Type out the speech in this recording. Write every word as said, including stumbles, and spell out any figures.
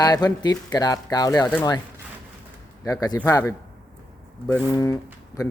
เพิ่นติดกระดาษกาวแล้วจักหน่อย เดี๋ยวก็สิพาไป เบิ่งเพิ่น